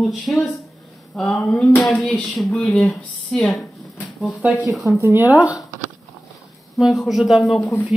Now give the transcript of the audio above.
Получилось. У меня вещи были все вот в таких контейнерах. Мы их уже давно купили.